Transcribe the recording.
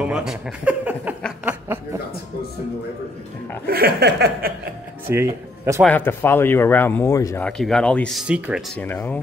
Much. You're not supposed to know everything. See, that's why I have to follow you around more, Jacques. You got all these secrets, you know?